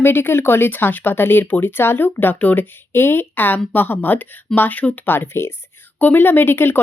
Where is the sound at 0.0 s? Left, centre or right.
Left.